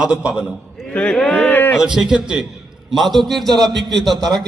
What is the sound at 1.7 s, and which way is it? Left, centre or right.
A man's voice, centre.